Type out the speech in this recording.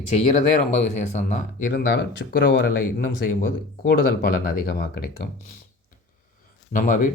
செய்கிறதே ரொம்ப விசேஷம்தான். இருந்தாலும் சுக்கிர ஓரையில் இன்னும் செய்யும்போது கூடுதல் பலன் அதிகமாக கிடைக்கும். நம்ம.